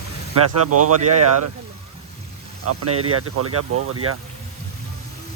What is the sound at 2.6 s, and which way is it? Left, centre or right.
Speech, right.